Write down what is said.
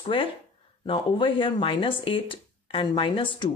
Square. Now over here minus 8 and minus 2.